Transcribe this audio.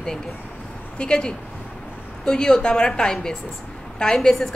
देंगे। ठीक है जी, तो ये होता है हमारा time basis. Time basis.